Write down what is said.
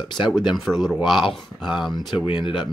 Upset with them for a little while until we ended up